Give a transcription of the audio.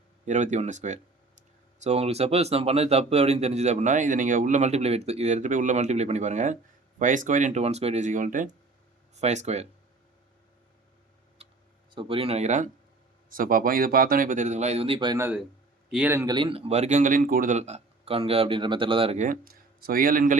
21 square. So உங்களுக்கு suppose நம்ம பண்ணது தப்பு அப்படின்னு தெரிஞ்சுது அப்படின்னா, இதை நீங்கள் உள்ள மல்டிப்ளை எடுத்து, இதை எடுத்து போய் உள்ள மல்டிப்ளை பண்ணி பாருங்கள். 5 square into 1 square is equal to 5 square. So புரியும்னு நினைக்கிறேன். ஸோ பார்ப்போம். இதை பார்த்தோன்னே இப்போ தெரியுதுங்களா? இது வந்து இப்போ என்னது? இயல் எண்களின் வர்க்கங்களின் கூடுதல் காண்க அப்படின்ற மெத்தடில் தான் இருக்குது. ஸோ இயல் எண்களின்